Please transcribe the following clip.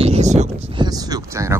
해수욕장이라고.